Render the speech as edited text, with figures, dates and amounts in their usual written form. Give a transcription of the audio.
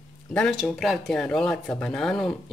Danas ćemo praviti jedan rolat sa bananom.